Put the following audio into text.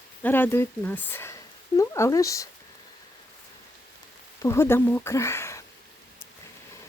Радують нас. Ну, але ж погода мокра.